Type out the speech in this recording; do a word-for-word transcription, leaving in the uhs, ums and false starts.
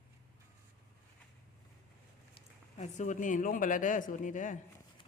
สูตรนี่ลงไปแล้วเด้อสูตรนี้เด้อ